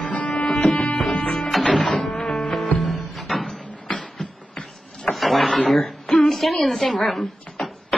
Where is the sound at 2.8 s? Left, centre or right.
Centre.